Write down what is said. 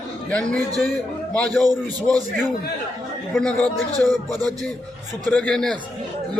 यांनी जे माझ्यावर विश्वास घेऊन उपनगराध्यक्ष पदाची सूत्र घेण्यास.